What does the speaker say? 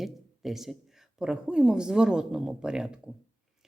10. Порахуємо в зворотному порядку.